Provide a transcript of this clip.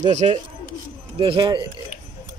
দেশে দেশে।